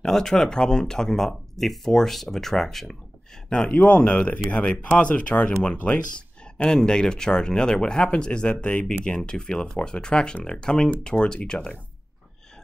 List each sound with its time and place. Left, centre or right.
0.0 s speech: centre
3.7 s speech: left